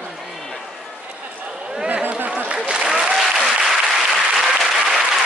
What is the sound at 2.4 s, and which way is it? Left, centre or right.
Applause, right.